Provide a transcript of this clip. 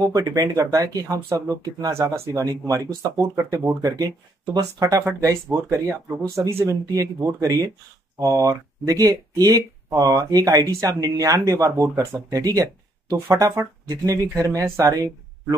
पर डिपेंड करता है कि हम सब लोग कितना ज्यादा शिवानी कुमारी को सपोर्ट करते वोट करके। तो बस फटाफट गाइस वोट करिए, आप लोगों सभी से विनती है कि वोट करिए। और देखिए एक आईडी से आप 99 बार वोट कर सकते हैं, ठीक है। तो फटाफट जितने भी घर में है सारे।